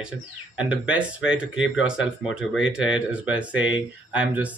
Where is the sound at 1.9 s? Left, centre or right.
Centre.